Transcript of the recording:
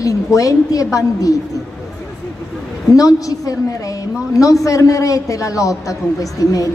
Delinquenti e banditi. Non ci fermeremo, non fermerete la lotta con questi mezzi.